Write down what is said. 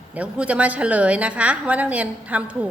เดี๋ยวครูจะมาเฉลยนะคะ ว่านักเรียนทำถูก